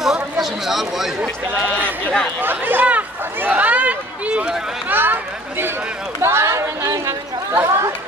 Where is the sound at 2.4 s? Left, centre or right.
Right.